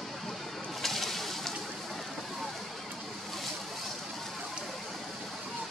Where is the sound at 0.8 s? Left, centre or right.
Centre.